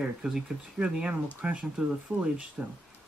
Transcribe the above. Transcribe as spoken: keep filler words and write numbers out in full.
Because he could hear the animal crashing through the foliage still.